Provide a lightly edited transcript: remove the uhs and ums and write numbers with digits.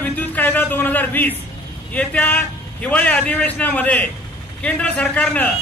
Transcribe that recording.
विद्युत कायदा 2020 येत्या हिवाळी अधिवेशनामध्ये केंद्र सरकारनं.